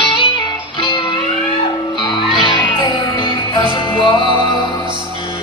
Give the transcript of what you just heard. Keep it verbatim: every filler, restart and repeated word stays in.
Then as it was.